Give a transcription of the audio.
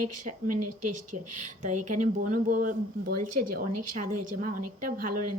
মানে টেস্টি হয়। তো এখানে বোনও বলছে যে অনেক স্বাদ হয়েছে মা, অনেকটা ভালো।